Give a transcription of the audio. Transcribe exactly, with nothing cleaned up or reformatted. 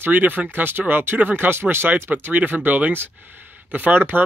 Three different customer, well, two different customer sites, but three different buildings. The fire department.